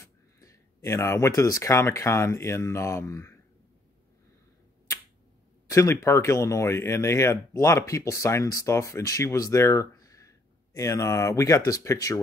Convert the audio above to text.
And I went to this Comic-Con in Tinley Park, Illinois, and they had a lot of people signing stuff, and she was there. And we got this picture.